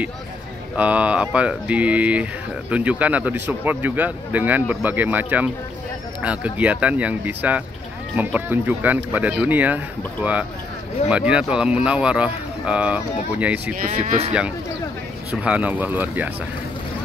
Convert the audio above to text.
Ditunjukkan atau disupport juga dengan berbagai macam kegiatan yang bisa mempertunjukkan kepada dunia bahwa Madinatul Munawwarah mempunyai situs-situs yang subhanallah luar biasa.